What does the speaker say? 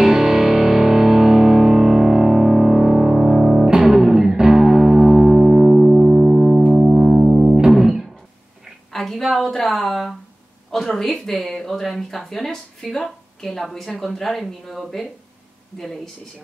Aquí va otro riff de otra de mis canciones, Fever, que la podéis encontrar en mi nuevo EP de Lady Session.